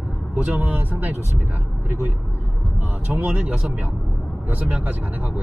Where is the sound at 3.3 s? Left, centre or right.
Right.